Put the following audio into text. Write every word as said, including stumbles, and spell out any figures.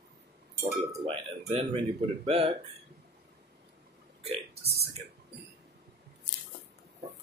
Bottle of the wine, and then when you put it back, okay, just a second.